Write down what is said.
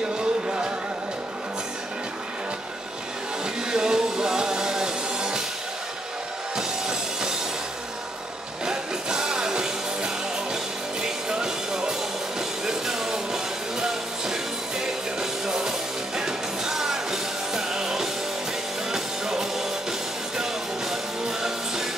Alright. Be alright. And the siren sound takes control. There's no one left to save your soul. And the siren sound takes control. There's no one left to.